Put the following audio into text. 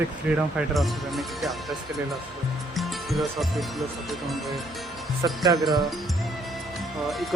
एक freedom fighter असतो, त्यांनी किती अभ्यास केलेला असतो. फिलॉसॉफी म्हणजे सत्याग्रह.